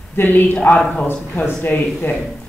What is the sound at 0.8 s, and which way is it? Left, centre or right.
Speech, centre.